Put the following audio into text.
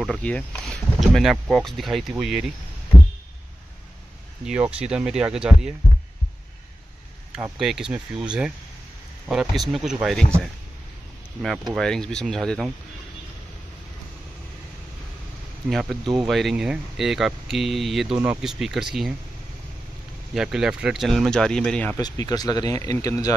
Order की है। जो मैंने आपको ऑक्स दिखाई थी वो ये रही, ये ऑक्स सीधा मेरी आगे जा रही है। आपका एक इसमें फ्यूज़ है और आपकी इसमें कुछ वायरिंग्स हैं, मैं आपको वायरिंग्स भी समझा देता हूँ। यहाँ पे दो वायरिंग है, एक आपकी, ये दोनों आपकी स्पीकर्स की हैं, ये आपके left right channel में जा रही है। मेरे यहाँ पे स्पीकर्स लग रहे हैं, इनके अंदर जा।